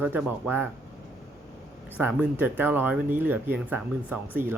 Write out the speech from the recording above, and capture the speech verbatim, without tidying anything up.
ก็จะบอกว่า สามหมื่นเจ็ดพันเก้าร้อย วันนี้เหลือเพียง สามหมื่นสองพันสี่ร้อย